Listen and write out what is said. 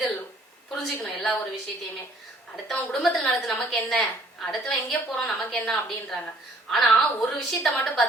புரிஞ்சுக்கணும் எல்லா ஒரு விஷயத்தையுமே. அடுத்தவன் குடும்பத்தில் நடந்தது நமக்கு என்ன, அடுத்தவன் எங்கே போறோம் நமக்கு என்ன அப்படின்றாங்க. ஆனா ஒரு விஷயத்த மட்டும்.